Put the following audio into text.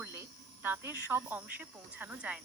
করলে দাঁতের সব অংশে পৌঁছানো যায় না।